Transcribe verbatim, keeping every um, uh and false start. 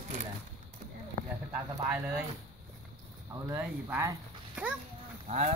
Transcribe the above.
กินอะไร อย่าตามสบายเลย เอาเลยหยิบไป มา